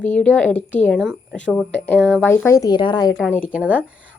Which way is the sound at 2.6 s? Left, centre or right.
Left.